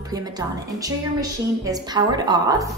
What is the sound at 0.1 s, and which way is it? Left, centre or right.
A woman's voice, centre.